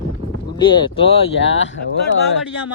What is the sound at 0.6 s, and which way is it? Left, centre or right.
Speech, centre.